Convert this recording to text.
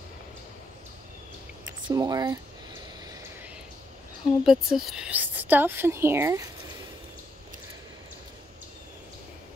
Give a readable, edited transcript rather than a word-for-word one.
Some more little bits of stuff in here.